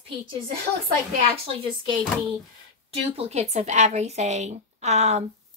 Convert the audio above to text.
Peaches. It looks like they actually just gave me duplicates of everything.